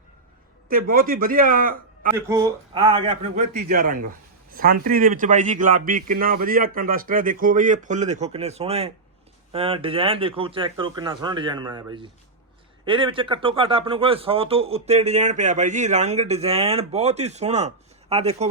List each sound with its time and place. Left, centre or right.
0.7 s a man's voice: right
2.1 s a man's voice: centre